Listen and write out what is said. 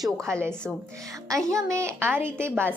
ચોખા લેશું. અહીંયા મેં આ રીતે.